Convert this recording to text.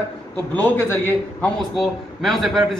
तो ब्लो के जरिए हम उसको, मैं उसे।